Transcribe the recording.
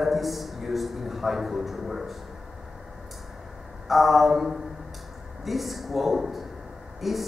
That is used in high culture works. This quote is